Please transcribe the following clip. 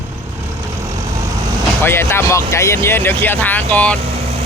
พ่อใหญ่ตั้มบอกใจเย็นๆ เดี๋ยวเคลียร์ทางก่อน